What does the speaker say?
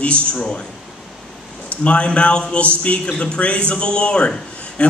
Destroy. My mouth will speak of the praise of the Lord, and